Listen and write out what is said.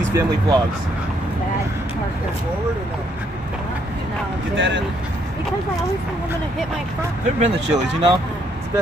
Family Vlogs. Bad Parker. Forward or no? No. Get that in. Because I always think I'm gonna hit my front. Never been to Chili's, you know? It's